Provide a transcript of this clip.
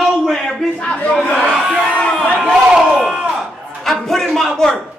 Nowhere, bitch. I put in my work.